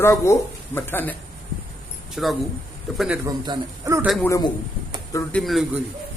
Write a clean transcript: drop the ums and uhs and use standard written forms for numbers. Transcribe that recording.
တော့ကိုမထတ်နဲ့ခြေတော့ကိုတစ်ဖက်နဲ့တစ်ဖက်မထတ်နဲ့အဲ့လိုထိုင်မှုလည်းမဟုတ်ဘူးတော်တော်တင်မလင်ကိုကြီး။